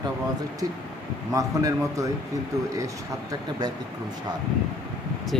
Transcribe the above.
পাওয়া যায় ঠিক মাখনের মতোই, কিন্তু এর স্বাদটা একটা ব্যতিক্রম স্বাদ।